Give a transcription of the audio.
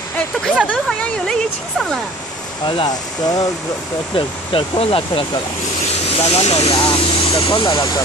哎，这块石头好像越来越清爽了。好了，这过来，这个了，来来老爷啊，这过来了，这。